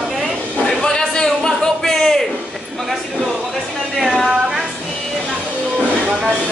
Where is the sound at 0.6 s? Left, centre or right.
Centre.